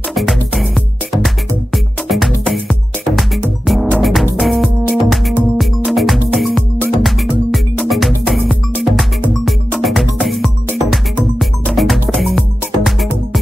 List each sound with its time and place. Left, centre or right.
0.1 s music: centre